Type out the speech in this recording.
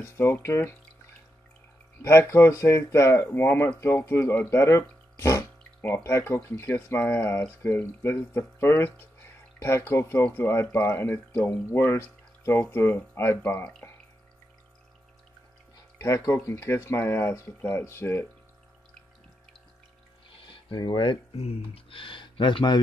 Filter. Petco says that Walmart filters are better. Well, Petco can kiss my ass, because this is the first Petco filter I bought, and it's the worst filter I bought. Petco can kiss my ass with that shit. Anyway, that's my